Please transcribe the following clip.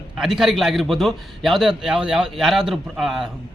ಅಧಿಕಾರಿಗಳಾಗಿರ್ಬೋದು, ಯಾವುದೇ ಯಾವ ಯಾವ ಯಾರಾದರೂ.